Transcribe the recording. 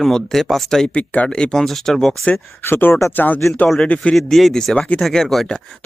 মধ্যে 5টা epic card, এই 50টার বক্সে 17টা চান্স ডিল তো অলরেডি ফ্রি দিয়েই দিছে, বাকি থাকে আর কয়টা? তো।